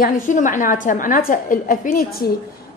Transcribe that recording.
يعني شنو معناتها؟ معناتها ال affinity.